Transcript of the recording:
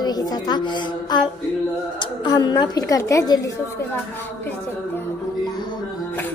हिस्सा था। अब हम ना फिर करते हैं जल्दी से, उसके साथ फिर चलते हैं।